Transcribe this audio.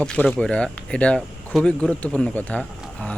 খপ্পরে পড়া, এটা খুবই গুরুত্বপূর্ণ কথা। আর।